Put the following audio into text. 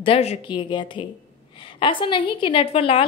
दर्ज किए गए थे। ऐसा नहीं कि नटवरलाल।